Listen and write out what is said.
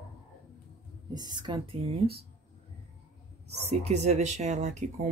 Esses cantinhos. Se quiser deixar ela aqui com